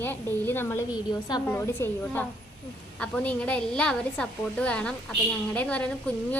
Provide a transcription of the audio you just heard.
Daily നമ്മൾ videos upload ചെയ്യും കേട്ടോ. അപ്പോൾ നിങ്ങളുടെ എല്ലാവരും സപ്പോർട്ട് വേണം. അപ്പോൾ ഞങ്ങളുടെ എന്ന് പറയുന്നത് കുഞ്ഞു.